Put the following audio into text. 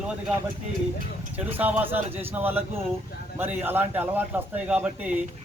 తెలియదు కాబట్టి చెడు సావాసాలు చేసిన వాళ్ళకు మరి అలాంటి అలవాట్లు వస్తాయి కాబట్టి.